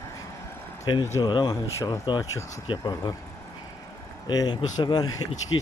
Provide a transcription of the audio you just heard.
Temizliyorlar ama inşallah daha çok sık yaparlar. Bu sefer içki.